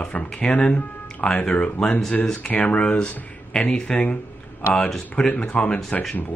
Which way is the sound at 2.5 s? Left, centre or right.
Left.